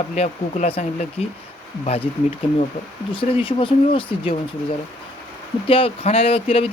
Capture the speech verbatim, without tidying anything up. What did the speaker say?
आपल्या कुकला सांगितलं की भाजीत मीठ कमी वापर. दुसऱ्या दिवशीपासून व्यवस्थित जेवण सुरू झालं. मग त्या खाणाऱ्या व्यक्तीला बी.